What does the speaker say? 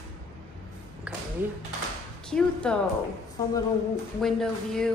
Okay. Cute though. Fun little window view.